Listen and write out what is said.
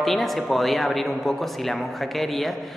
Se podía abrir un poco si la monja quería.